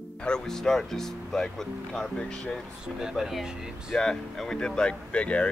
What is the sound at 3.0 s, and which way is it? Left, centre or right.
Speech, centre.